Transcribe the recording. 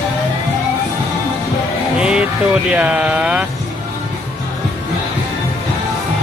Itu dia.